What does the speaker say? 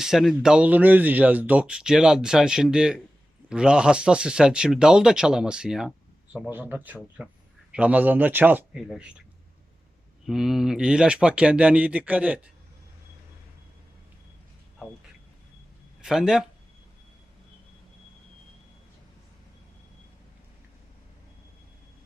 Senin davulunu özleyeceğiz. Doktor Celal, sen şimdi hastasın, sen şimdi davul da çalamazsın ya. Ramazan'da çalacağım. Ramazan'da çal. İyileştim. İyileş bak, kendine iyi dikkat et. Alt. Efendim?